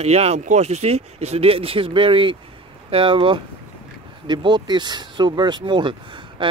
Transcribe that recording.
Yeah, of course, you see, this is very, the boat is so very small.